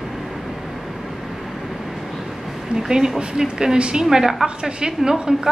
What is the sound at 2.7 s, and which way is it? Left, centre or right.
A woman's voice, centre.